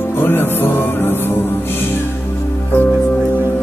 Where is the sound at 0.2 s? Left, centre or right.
Left.